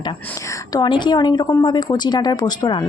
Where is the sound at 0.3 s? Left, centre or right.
Centre.